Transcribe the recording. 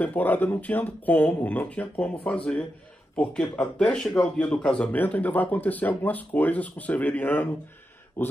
Temporada não tinha como fazer, porque até chegar o dia do casamento ainda vai acontecer algumas coisas com o Severiano, os